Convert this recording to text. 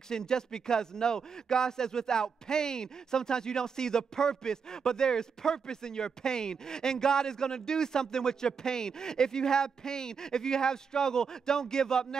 Just because. No, God says without pain, sometimes you don't see the purpose, but there is purpose in your pain. And God is going to do something with your pain. If you have pain, if you have struggle, don't give up now.